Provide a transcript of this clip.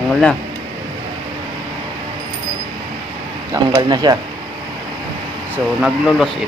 Tanggal na. Tanggal na siya. So, naglolos.